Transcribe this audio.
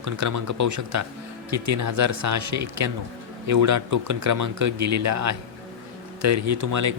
Token क्रमांक पाहू शकता की 3691 एवढा टोकन क्रमांक गेलेला आहे. तर ही तुम्हाला एक.